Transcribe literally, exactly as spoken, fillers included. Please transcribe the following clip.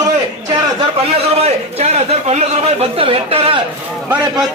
रुपये, चार हजार पन्नास रुपये, चार हजार पन्नास रुपये फक्त भेटणार. बरे.